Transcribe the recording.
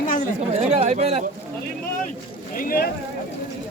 అయిపోయినా.